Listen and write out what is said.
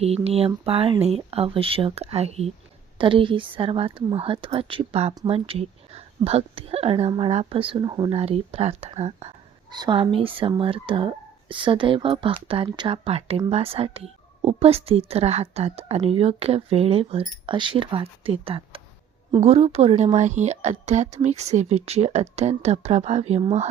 नियम पाळणे आवश्यक आहे. तरीही सर्वात महत्त्वाची बाब म्हणजे भक्ती आणि मनापासून होणारी प्रार्थना. स्वामी समर्थ सदैव भक्तांच्या पाठिंबासाठी उपस्थित राहतात आणि योग्य वेळेवर आशीर्वाद देतात. गुरुपौर्णिमा ही आध्यात्मिक सेवेची अत्यंत प्रभावी.